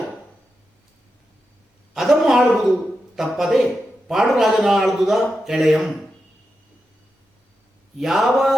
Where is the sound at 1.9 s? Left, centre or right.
Centre.